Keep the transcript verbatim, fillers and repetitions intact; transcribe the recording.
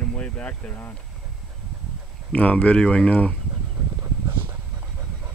Way back there, huh? I'm videoing now.